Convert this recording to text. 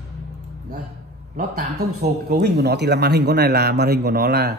Đây, lót 8 thông số cấu hình của nó thì là màn hình con này là màn hình của nó là.